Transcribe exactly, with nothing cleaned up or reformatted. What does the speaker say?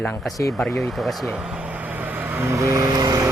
Lang kasi baryo ito kasi eh. Hindi.